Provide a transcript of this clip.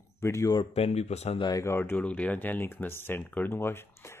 Video और pen भी पसंद आएगा, और जो लोग लेना चाहें लिंक मैं सेंड कर दूंगा।